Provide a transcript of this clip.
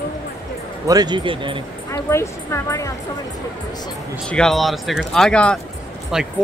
What did you get, Danny? I wasted my money on so many stickers. She got a lot of stickers. I got like 4.